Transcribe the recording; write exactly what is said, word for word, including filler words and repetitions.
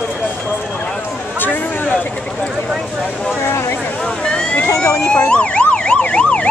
Turn around, I'll take a picture. Turn around right here. We can't go any farther.